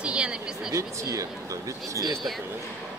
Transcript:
Написано Ветье, да, Ветье. Есть такое, да?